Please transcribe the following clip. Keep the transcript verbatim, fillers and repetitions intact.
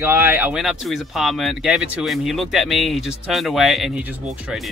Guy, I went up to his apartment, gave it to him. He looked at me, he just turned away and he just walked straight in.